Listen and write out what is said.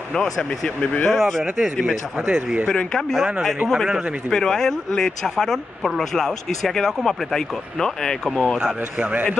¿No? O sea, me No, pero no te desvíes, y me chafaron. No te desvíes. Pero en cambio, Háblanos un momento, de mis dibujos. Pero a él le chafaron por los lados y se ha quedado como apretaico, ¿no? Como tal. Ah, pero es que, hombre.